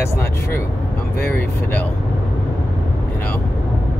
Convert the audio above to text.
That's not true. I'm very Fidel, you know?